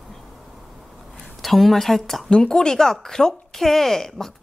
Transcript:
정말 살짝. 눈꼬리가 그렇게 막